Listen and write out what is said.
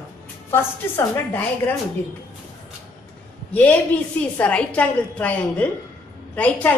First சம்ல diagram எப்படி இருக்கு? ABC is a right angle triangle, right.